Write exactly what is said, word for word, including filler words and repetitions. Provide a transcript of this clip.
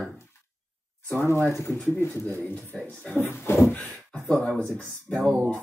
So I'm allowed to contribute to the interface. Of course. I thought I was expelled.